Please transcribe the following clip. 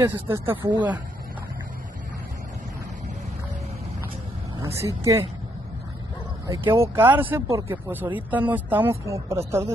Está esta fuga. Así que hay que abocarse porque pues ahorita no estamos como para estar.